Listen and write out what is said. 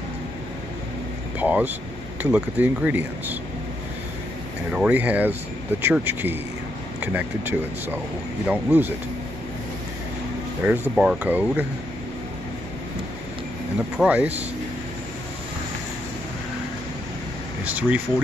Pause to look at the ingredients. And it already has the Churchkey connected to it, so you don't lose it. There's the barcode. And the price is $3.49.